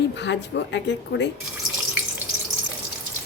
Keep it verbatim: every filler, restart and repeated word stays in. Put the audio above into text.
ভাজবো এক এক করে।